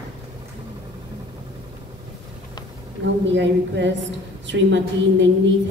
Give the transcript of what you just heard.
Now may I request Srimati Nengni.